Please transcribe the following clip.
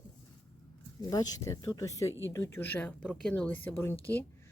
Бачите, тут ось ідуть уже, прокинулися бруньки.